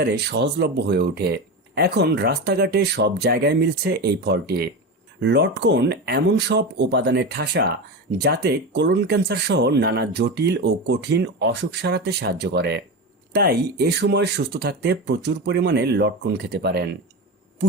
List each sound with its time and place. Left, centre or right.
0.0 s speech: right